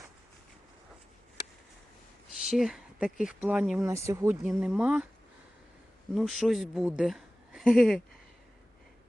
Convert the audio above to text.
Ще таких планів на сьогодні нема. Ну, щось буде.